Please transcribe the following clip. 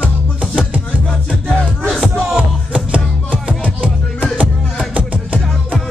Machete and cut your damn wrist off. It's not my fault I'm Jamaican, yeah. And you know.